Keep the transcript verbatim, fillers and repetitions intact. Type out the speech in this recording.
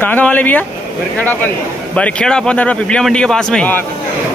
कहाँ का माल है भैया? बरखेड़ा पंत। बरखेड़ा पंत, पिपलिया मंडी के पास में ही।